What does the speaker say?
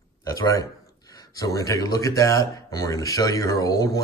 That's right. So we're going to take a look at that, and we're going to show you her old one.